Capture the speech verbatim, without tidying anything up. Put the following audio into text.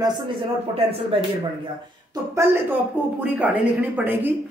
Reason और potential barrier बन गया। तो पहले तो आपको पूरी कहानी लिखनी पड़ेगी।